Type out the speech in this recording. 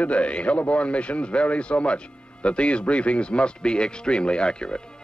Today, heliborne missions vary so much that these briefings must be extremely accurate.